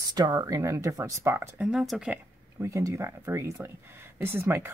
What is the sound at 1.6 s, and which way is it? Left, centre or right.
Speech, centre.